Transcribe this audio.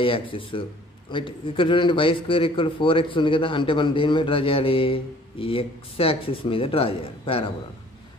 Axis. ఇక్కడ చూడండి, y square equal 4x ఉంది కదా, అంటే మనం దేని మీద డ్రా చేయాలి? ఎక్స్ యాక్సిస్ మీద డ్రా చేయాలి పారాబోలా.